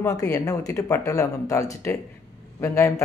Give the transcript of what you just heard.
குருமாக்கு எண்ணெய் ஊற்றிட்டு பட்டை லவங்கம் தாளிச்சிட்டு வெங்காயம்.